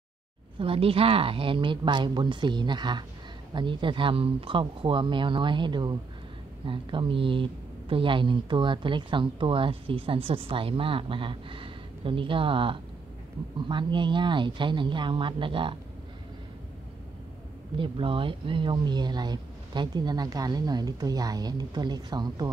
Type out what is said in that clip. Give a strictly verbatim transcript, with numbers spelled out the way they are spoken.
สวัสดีค่ะ Handmade by บนสีนะคะ วันนี้จะทำครอบครัวแมวน้อยให้ดูนะก็มีตัวใหญ่หนึ่งตัว ตัวเล็กสองตัว สีสันสดใสมากนะคะ ตัวนี้ก็มัดง่ายๆ ใช้หนังยางมัดแล้วก็ เรียบร้อย ไม่ต้องมีอะไร ใช้จินตนาการเล็กหน่อยนี่ตัวใหญ่ อันนี้ตัวเล็กสองตัว